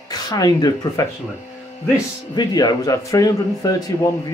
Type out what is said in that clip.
Kind of professionally. This video was at 331